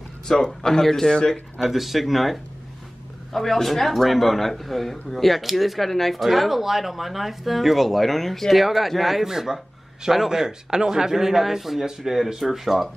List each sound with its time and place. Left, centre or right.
0.6 s a man's voice: centre
1.6 s speech: centre
3.3 s speech: centre
6.2 s speech: centre
9.2 s a man's voice: centre